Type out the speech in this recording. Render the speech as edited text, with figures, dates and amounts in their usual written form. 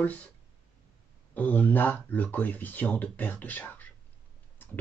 On a le coefficient de perte de charge.